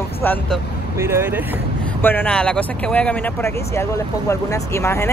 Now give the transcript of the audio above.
Santo. Mira, mira. Bueno, nada, la cosa es que voy a caminar por aquí. Si algo les pongo algunas imágenes.